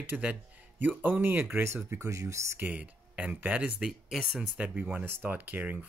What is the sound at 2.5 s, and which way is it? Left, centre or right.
Speech, right.